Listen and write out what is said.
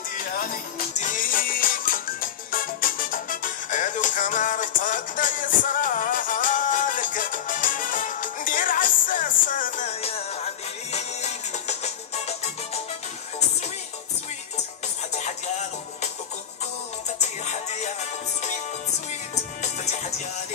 ديالي ديك هادوك ما عرفت هكذا يصراها لك، ندير عساس انايا عليك. Sweet sweet فتيحة ديالو وكوكو فتيحة ديالو، sweet sweet فتيحة ديالي.